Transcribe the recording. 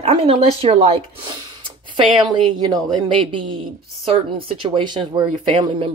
I mean, unless you're like family, you know, it may be certain situations where your family member.